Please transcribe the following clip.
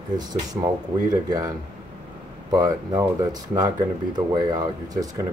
is to smoke weed again. But no, that's not going to be the way out. You're just going to